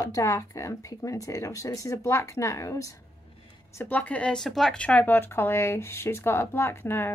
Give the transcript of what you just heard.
Dark and pigmented. Obviously, this is a black nose. It's a black Triboard Collie. She's got a black nose.